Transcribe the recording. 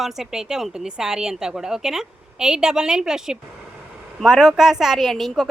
Concept అయితే ఉంటుంది శారీ అంతా కూడా, ఓకేనా? 899 plus ship. మరొక శారీ అండి, ఇంకొక.